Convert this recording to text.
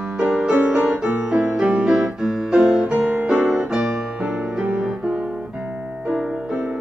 (no speech)